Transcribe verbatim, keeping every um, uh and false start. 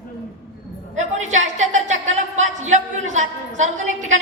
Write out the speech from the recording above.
एकोणीसशे अठ्याहत्तरच्या कलम पाच एफ नुसार सार्वजनिक ठिकाणी.